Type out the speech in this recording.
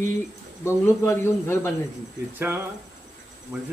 की bungalow plot घेऊन घर बांधण्याची इच्छा म्हणजे.